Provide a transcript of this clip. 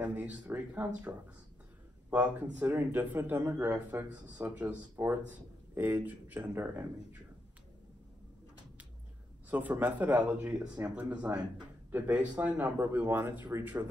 And these three constructs, while considering different demographics such as sports, age, gender, and major. So for methodology, a sampling design, the baseline number we wanted to reach for.